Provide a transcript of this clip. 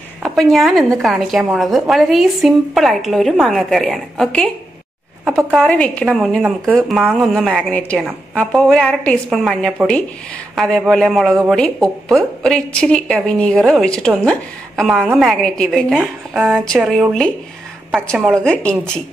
അപ്പം ഞാൻ ഇന്ന് കാണിക്കാൻ പോണത് വളരെ സിമ്പിളായിട്ടുള്ള ഒരു മാങ്ങാക്കറിയാണ്. ഓക്കെ, അപ്പോൾ കറി വെക്കണ മുന്നേ നമുക്ക് മാങ്ങ ഒന്ന് മാഗ്നേറ്റ് ചെയ്യണം. അപ്പോൾ ഒരു അര ടീസ്പൂൺ മഞ്ഞൾപ്പൊടി, അതേപോലെ മുളക് പൊടി, ഉപ്പ്, ഒരു ഇച്ചിരി വിനീഗർ ഒഴിച്ചിട്ടൊന്ന് മാങ്ങ മാഗ്നേറ്റ് ചെയ്ത് വെക്കണം. ചെറിയുള്ളി, പച്ചമുളക്, ഇഞ്ചി.